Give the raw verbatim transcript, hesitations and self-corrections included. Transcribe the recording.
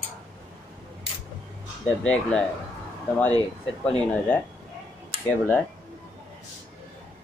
இந்த பிரேக்கில் இந்த மாதிரி செட் பண்ணிக்கணும் இதை கேபிளை.